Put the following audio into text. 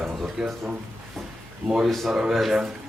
З оркестром Моріса Равеля.